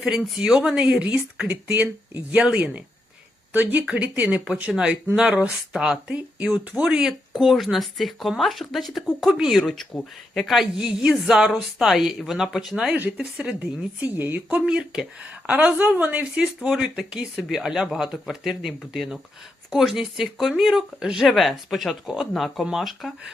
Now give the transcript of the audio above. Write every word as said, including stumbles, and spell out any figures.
Диференційований ріст клітин ялини. Тоді клітини починають наростати і утворює кожна з цих комашок, наче таку комірочку, яка її заростає, і вона починає жити всередині цієї комірки. А разом вони всі створюють такий собі аля багатоквартирний будинок. В кожній з цих комірок живе спочатку одна комашка,